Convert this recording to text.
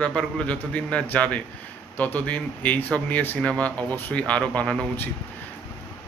ব্যাপারগুলো যতদিন না যাবে ততদিন এইসব নিয়ে সিনেমা অবশ্যই আরও বানানো উচিত।